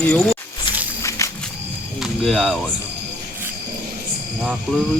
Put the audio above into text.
એવું ઊંઘે આવ્યો છે. નાકલું.